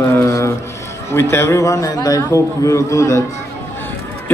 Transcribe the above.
With everyone, and I hope we will do that.